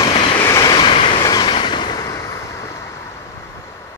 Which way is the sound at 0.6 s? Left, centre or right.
Left.